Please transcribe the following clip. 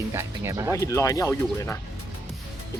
ตีนไก่เป็นไงบ้าง ผมว่าหินลอยนี่เอาอยู่เลยนะ หิน